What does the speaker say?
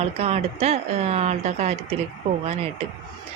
ആൾക്ക് അടുത്ത ആളുടെ കാര്യത്തിലേക്ക് പോകാനായിട്ട്.